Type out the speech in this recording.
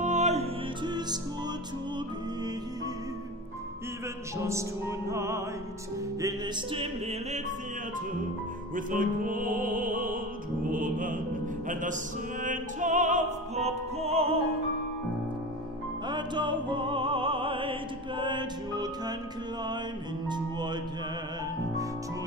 It is good to be here, even just tonight, in this dimly lit theater, with a good woman and the scent of popcorn, and a wide bed you can climb into again. To